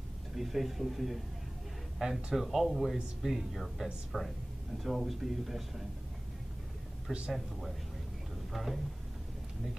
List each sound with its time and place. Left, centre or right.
0.4 s speech: centre
7.1 s speech: centre
8.5 s speech: centre